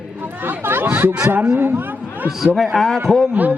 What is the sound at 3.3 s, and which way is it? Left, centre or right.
Speech, right.